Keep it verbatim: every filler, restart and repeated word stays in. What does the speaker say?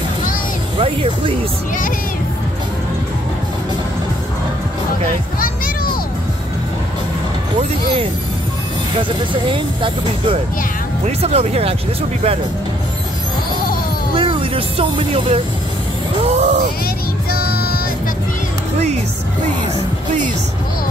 Right here, please. Yes. Okay. Come on, middle. Or the end. Because if it's the end, that could be good. Yeah. We need something over here, actually. This would be better. Oh. Literally, there's so many over there. Oh. It's up to you. Please, please, please. Oh.